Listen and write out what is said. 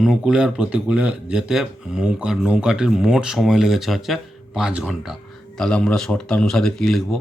অনুকূলে আর প্রতিকূলে যেতে নৌকাটির মোট সময় লেগেছে হচ্ছে 5 ঘন্টা। তাহলে আমরা শর্তানুসারে কী লিখব?